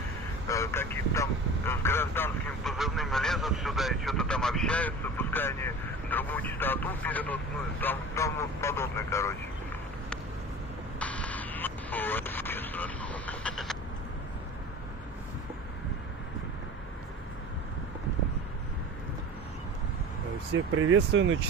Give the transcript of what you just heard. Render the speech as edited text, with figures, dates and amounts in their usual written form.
Какие-то там с гражданскими позывными лезут сюда и что-то там общаются, пускай они другую частоту перейдут, ну, там тому подобное, короче. Ну, бывает, ничего страшного. Всех приветствую на